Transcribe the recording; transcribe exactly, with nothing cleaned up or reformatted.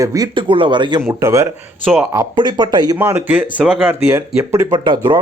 வீட்டுக்குள்ள வரைக்கும் முட்டவர். ஸோ அப்படிப்பட்ட இமானுக்கு சிவகார்த்திகேயன் எப்படிப்பட்ட துரோகம்.